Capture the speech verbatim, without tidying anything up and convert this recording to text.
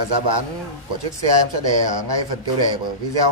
Giá bán của chiếc xe em sẽ để ở ngay phần tiêu đề của video.